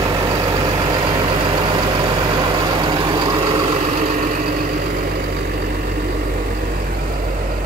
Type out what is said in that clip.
(no speech)